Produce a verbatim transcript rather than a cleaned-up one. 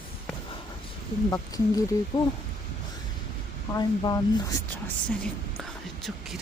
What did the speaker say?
지금 막힌 길이고 Einbahnstraße니까 이쪽 길.